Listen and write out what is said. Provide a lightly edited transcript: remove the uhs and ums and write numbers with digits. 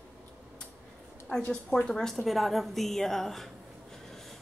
I just poured the rest of it out of the